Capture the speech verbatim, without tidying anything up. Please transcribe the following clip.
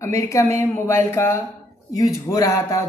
America में mobile का use हो रहा था।